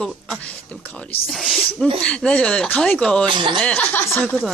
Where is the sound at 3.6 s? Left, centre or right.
Centre.